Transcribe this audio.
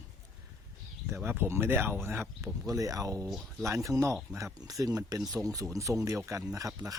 แต่ว่าผมไม่ได้เอานะครับ ผมก็เลยเอาร้านข้างนอกนะครับ ซึ่งมันเป็นทรงศูนย์ทรงเดียวกันนะครับราคา